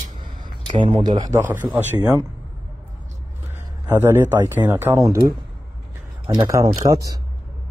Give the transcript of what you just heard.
كاين موديل واحد آخر في ال H&M، هذا les tailles كاينه 42، عندنا 44.